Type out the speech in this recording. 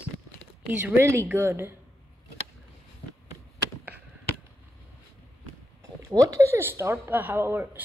He's really good. What does his star power?